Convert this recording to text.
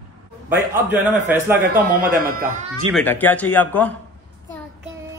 भाई अब जो है ना मैं फैसला करता हूँ मोहम्मद अहमद का। जी बेटा क्या चाहिए आपको?